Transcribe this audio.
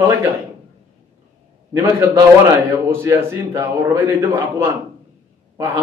Lala galay nimanka daawanaya oo siyaasiyiinta oo raba inay dib u xukumaan. Waxaan.